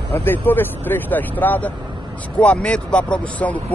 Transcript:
Andei todo esse trecho da estrada, escoamento da produção do